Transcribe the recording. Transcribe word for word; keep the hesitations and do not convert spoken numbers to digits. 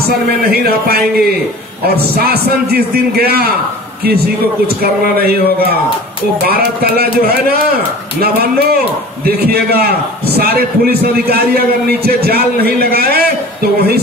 शासन में नहीं रह पाएंगे। और शासन जिस दिन गया किसी को कुछ करना नहीं होगा। वो बारह तला जो है ना नवान्नो, देखिएगा सारे पुलिस अधिकारी अगर नीचे जाल नहीं लगाए तो वहीं।